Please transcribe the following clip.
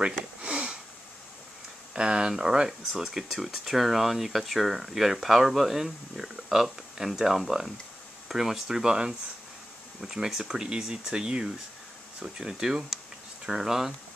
Break it. And alright, so let's get to it. To turn it on, you got your power button, your up and down button. Pretty much three buttons, which makes it pretty easy to use. So what you're gonna do, just turn it on.